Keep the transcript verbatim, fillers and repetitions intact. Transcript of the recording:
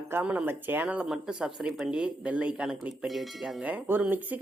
மறக்காம நம்ம சேனலை மட்டும் சப்ஸ்கிரைப் பண்ணி பெல் ஐக்கானை கிளிக் பண்ணி வச்சுக்காங்க. ஒரு மிக்ஸி.